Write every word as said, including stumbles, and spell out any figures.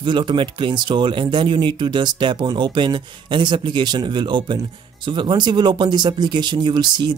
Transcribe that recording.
Will automatically install, and then you need to just tap on open and this application will open. So once you will open this application, you will see